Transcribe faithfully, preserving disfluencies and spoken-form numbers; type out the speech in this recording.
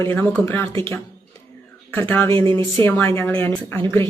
നമുക്കും പ്രാർത്ഥിക്കാം. കർത്താവെ, നീ നിശ്ചയമായി ഞങ്ങളെ അനു അനുഗ്രഹിക്കും.